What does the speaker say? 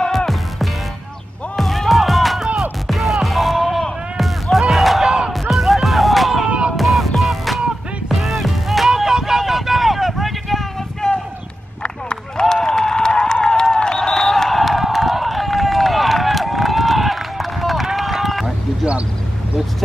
All right, good job. Let's